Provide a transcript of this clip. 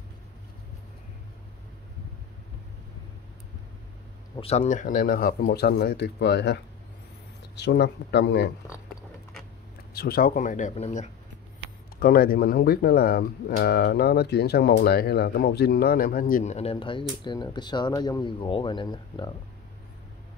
Màu xanh nha, anh em nào hợp với màu xanh nữa thì tuyệt vời ha. Số 5 100 ngàn. Số 6 con này đẹp anh em nha. Con này thì mình không biết nó là nó chuyển sang màu này hay là cái màu zin nó, anh em hãy nhìn anh em thấy cái sớ nó giống như gỗ vậy anh em nha. Đó.